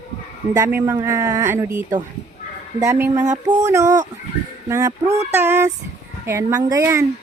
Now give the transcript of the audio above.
Ang daming mga ano dito. Ang daming mga puno, mga prutas. Ayan, mangga yan.